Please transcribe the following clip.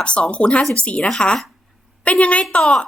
2คูณ54 นะคะ เป็นยังไงต่อ